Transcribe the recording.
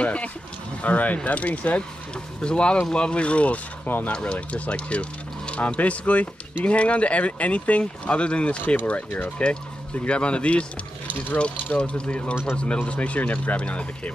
All right, that being said, there's a lot of lovely rules. Well, not really, just like two. Basically, you can hang on to anything other than this cable right here, okay? So you can grab onto these ropes, those as they get lower towards the middle. Just make sure you're never grabbing onto the cable.